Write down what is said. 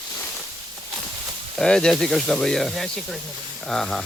એ જય શ્રી કૃષ્ણ ભૈયા. જય શ્રી કૃષ્ણ. હા હા.